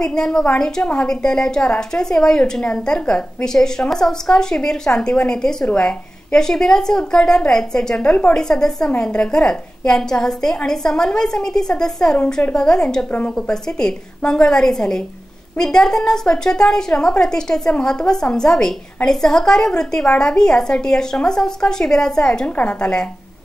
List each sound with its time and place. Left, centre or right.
0.0 s a woman's voice: centre